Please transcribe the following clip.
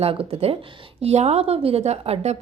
ಆಗುತ್ತದೆ. ಯಾವ ವಿಧದ ಅಡ್ಡ.